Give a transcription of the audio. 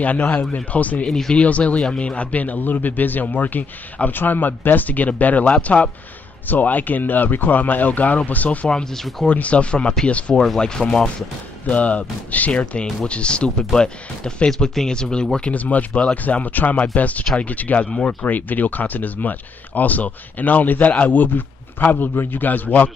I know I haven't been posting any videos lately. I mean, I've been a little bit busy. I'm working. I'm trying my best to get a better laptop so I can record on my Elgato, but so far I'm just recording stuff from my PS4, like from off the share thing, which is stupid, but the Facebook thing isn't really working as much. But like I said, I'm gonna try my best to try to get you guys more great video content as much also. And not only that, I will be probably bring you guys.